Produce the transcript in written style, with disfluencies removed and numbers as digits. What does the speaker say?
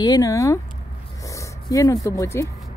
얘는 또 뭐지?